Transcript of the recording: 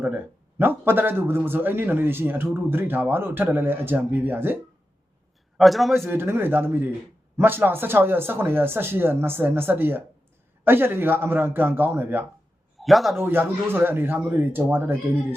တတ်တယ်နော်ပတ်သက်တဲ့သူဘယ်သူမဆိုအဲ့ဒီနည်းလေးတွေရှိရင်အထူးထူးသတိထားပါလို့ထပ်တလဲလဲအကြံပေးပါရစေ။အဲ့တော့ကျွန်တော်မိတ်ဆွေတနင်္ဂနွေသားသမီးတွေမတ်လ16ရက်17ရက်18ရက်20 21ရက်အဲ့ရက်လေးတွေကအမရန်ကန်ကောင်းတယ်ဗျ။လသာတိုးရာထူးတိုးဆိုတဲ့အနေအထားမျိုးလေးတွေကြုံရတတ်တဲ့ကိန်းလေးတွေ။